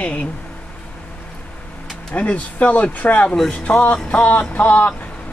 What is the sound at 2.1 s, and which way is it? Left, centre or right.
A man's voice, left.